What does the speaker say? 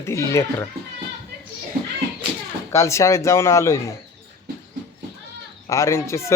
लेकर. काल शाळेत जाऊन आलोय मी. आर्यनचे.